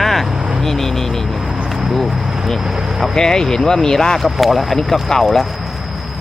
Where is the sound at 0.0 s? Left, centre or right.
Centre.